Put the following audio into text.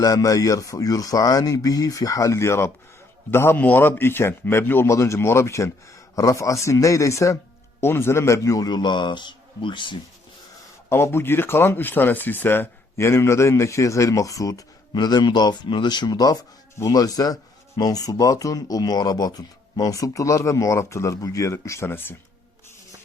Ma yurfa'ani bihi fi halil i'rab. Daha muarab iken, mebni olmadan önce muarab iken raf'ası neyleyse onun üzerine mebni oluyorlar bu ikisi. Ama bu geri kalan üç tanesi ise yani münade nekire gayr maksud, münade mudaf, münade şi mudaf, bunlar ise mansubatun ve mu'rabatun. Mansupturlar ve mu'rabtırlar bu diğer üç tanesi.